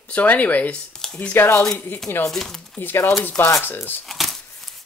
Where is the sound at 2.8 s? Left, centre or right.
Left.